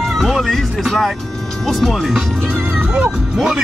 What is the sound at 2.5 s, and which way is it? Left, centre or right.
Music, right.